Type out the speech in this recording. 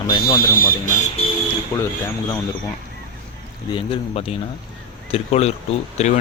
நம்ம எங்கே வந்திருக்கோம் பார்த்தீங்கன்னா திருக்கோவிலூர் டேமுக்கு தான் வந்திருக்கோம். இது எங்கே இருக்குன்னு பார்த்தீங்கன்னா திருக்கோவிலூர் டு.